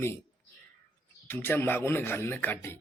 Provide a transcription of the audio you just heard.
मी तुमच्या मागून घालणं काठी.